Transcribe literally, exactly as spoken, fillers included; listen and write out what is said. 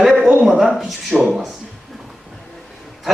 Talep olmadan hiçbir şey olmaz.